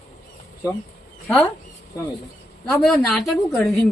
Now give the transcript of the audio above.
શું? હા. શું એટલે? આ બધા નાટકો કરે છે.